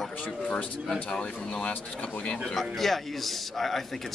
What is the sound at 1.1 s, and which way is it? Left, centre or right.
Speech, left.